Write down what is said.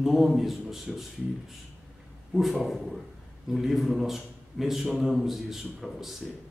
Nomes nos seus filhos. Por favor, no livro nós mencionamos isso para você.